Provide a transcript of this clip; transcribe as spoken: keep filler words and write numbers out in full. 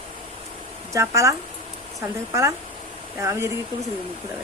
যা পালা, সামনে থেকে পালা। আমি যেদিকে করবো সেদিকে মুখ ঘুরাবে।